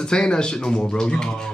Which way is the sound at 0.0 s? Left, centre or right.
Left.